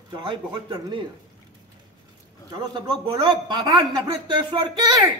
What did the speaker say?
चढ़ाई बहुत चढ़नी है। चलो सब लोग बोलो बाबा नवृत्तेश्वर की।